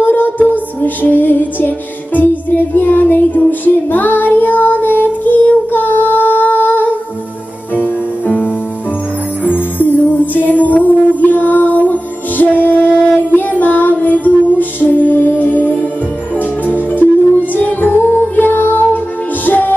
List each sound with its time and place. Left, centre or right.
0.0 s music: left